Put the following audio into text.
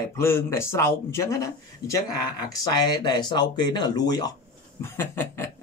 ភ្លើងដែលស្រោបអញ្ចឹងណា។ អញ្ចឹងអាខ្សែដែលស្រោបគេហ្នឹងលួយអស់។